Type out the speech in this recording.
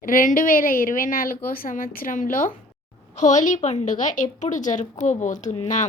2024 సంవత్సరంలో హోలీ పండుగ ఎప్పుడు జరుపుకోబోతున్నాం?